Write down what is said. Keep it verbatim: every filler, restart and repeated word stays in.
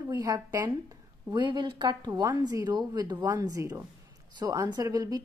We have ten. We will cut one zero with one zero. So answer will be.